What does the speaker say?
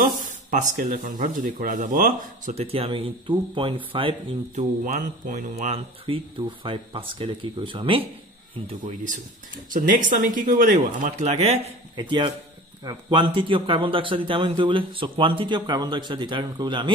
পাস্কেলে convert যদি কৰা যাব, চ' তেতিয়া আমি 2.5 into 1.1325 পাস্কেলে কি কৰিছোঁ? আমি ইনটু কৰি দিছোঁ। চ' নেক্সট আমি কি কৰিব লাগিব? আমাক লাগে এতিয়া quantity of carbon dioxide determine কৰিবলৈ। So quantity of carbon dioxide determine কৰিবলৈ আমি।